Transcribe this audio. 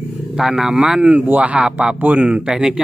Tanaman buah apapun. Tekniknya.